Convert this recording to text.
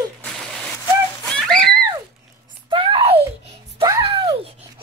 Stay! Stay! Stay!